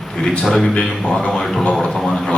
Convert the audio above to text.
തിരിച്ചറിവിന്റെയും ഭാഗമായിട്ടുള്ള വർത്തമാനങ്ങൾ.